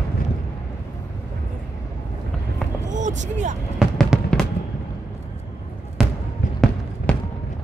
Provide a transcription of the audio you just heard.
오, 지금이야.